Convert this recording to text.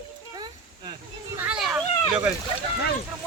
இப்படி உட்காரு.